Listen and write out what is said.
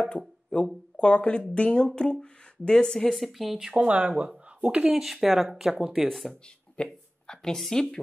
Eu coloco ele dentro desse recipiente com água. O que que a gente espera que aconteça? A princípio,